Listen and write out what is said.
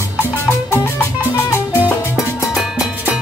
(no speech)